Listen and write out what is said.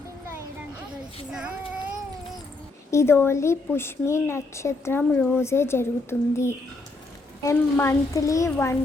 వేయడానికి వెళ్తున్నాం. ఇది ఓన్లీ పుష్మి నక్షత్రం రోజే జరుగుతుంది. మేము మంత్లీ వన్.